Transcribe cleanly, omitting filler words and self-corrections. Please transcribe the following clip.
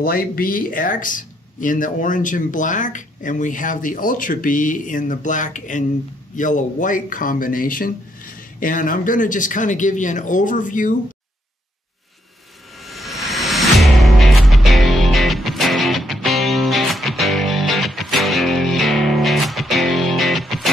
LiteBee X in the orange and black, and we have the UltraBee in the black and yellow white combination. And I'm going to just kind of give you an overview.